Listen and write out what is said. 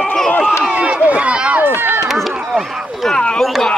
Aua!